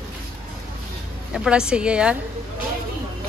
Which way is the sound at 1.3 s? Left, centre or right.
Centre.